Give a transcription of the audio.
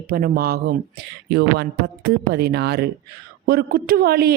மேய்ப்பனுமாகும். யோவான் 10:16. ஒரு குற்றவாளியை.